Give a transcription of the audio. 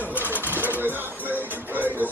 And when I say you pay.